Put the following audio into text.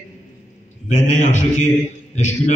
Və nə yaxşı ki, Şükürlər.